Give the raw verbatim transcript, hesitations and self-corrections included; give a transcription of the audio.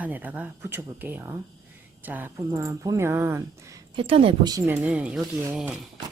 판에다가 붙여 볼게요. 자, 보면, 보면 패턴에 보시면은 여기에.